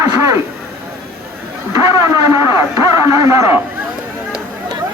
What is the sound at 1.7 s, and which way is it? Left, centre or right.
Speech, right.